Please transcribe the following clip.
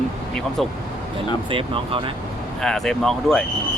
มีความสุข อย่าลืม save น้องเขานะ Save น้องเขาด้วย